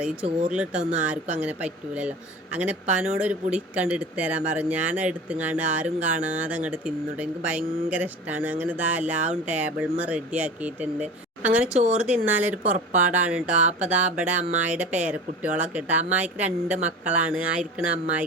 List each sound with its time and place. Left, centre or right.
0.0 s speech: centre
11.8 s speech: right
12.3 s speech: centre
12.6 s speech: right
13.0 s speech: centre